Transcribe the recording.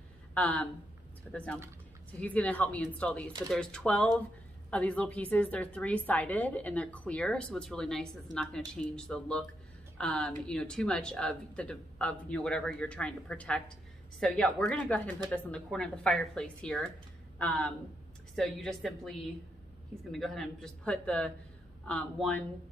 Let's put this down. So he's gonna help me install these, but there's 12 of these little pieces. They're three-sided and they're clear. So what's really nice is it's not gonna change the look, you know, too much of you know, whatever you're trying to protect. So yeah, we're gonna go ahead and put this in the corner of the fireplace here. So you just simply, he's gonna go ahead and just put the one